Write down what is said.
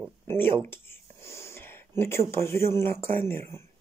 Мелкие. Ну что, пожрем на камеру?